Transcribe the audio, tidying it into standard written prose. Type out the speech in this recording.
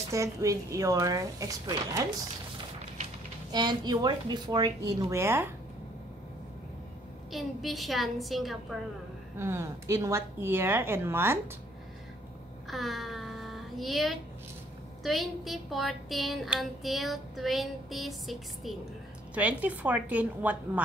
With your experience. And you worked before in where? In Bishan, Singapore, ma'am. In what year and month? Year 2014 until 2016. 2014, what month?